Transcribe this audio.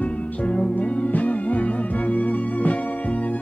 着我。